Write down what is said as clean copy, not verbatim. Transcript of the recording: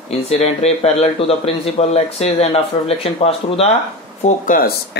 Incident ray parallel to the principal axis and after reflection pass through the focus.